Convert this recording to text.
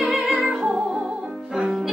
Hole.